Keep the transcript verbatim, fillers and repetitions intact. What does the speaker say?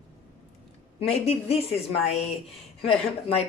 Maybe this is my, my.